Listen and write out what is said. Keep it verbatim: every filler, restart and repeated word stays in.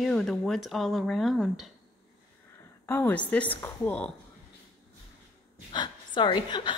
The woods all around. Oh, is this cool? Sorry.